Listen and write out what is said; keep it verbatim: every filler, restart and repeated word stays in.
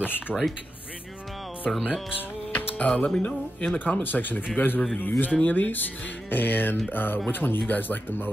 The Strike Therm-X. Uh, let me know in the comment section if you guys have ever used any of these and uh, which one you guys like the most.